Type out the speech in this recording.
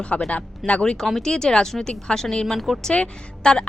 হবে না। নাগরিক কমিটি যে রাজনৈতিক ভাষা নির্মাণ করছে তার